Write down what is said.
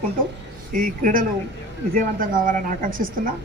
ఈ క్రీడలు విజయవంతం కావాలని ఆకాంక్షిస్తున్నా.